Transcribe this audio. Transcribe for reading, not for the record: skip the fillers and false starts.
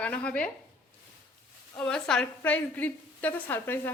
লাগানো হবে। আবার সারপ্রাইজ গ্রিপটা তো সারপ্রাইজ।